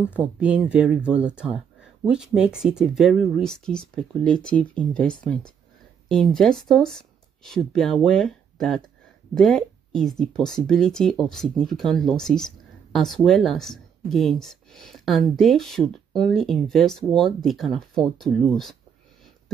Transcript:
For being very volatile, which makes it a very risky speculative investment. Investors should be aware that there is the possibility of significant losses as well as gains, and they should only invest what they can afford to lose.